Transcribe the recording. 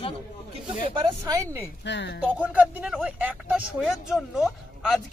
কিন্তু পেপারে সাইন নেই। তখনকার দিনের ওই একটা সইয়ের জন্য আজকে।